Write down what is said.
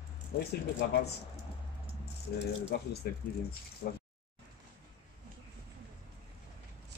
No jesteśmy dla Was zawsze dostępni, więc.